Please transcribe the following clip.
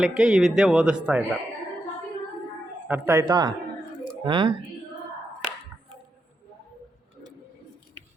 ಈ ವಿದ್ಯೆ ಓದಿಸ್ತಾ ಇದ್ದಾರೆ. ಅರ್ಥ ಆಯ್ತಾ? ಹಾಂ.